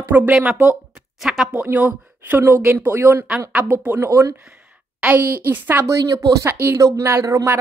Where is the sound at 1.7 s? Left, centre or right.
Right.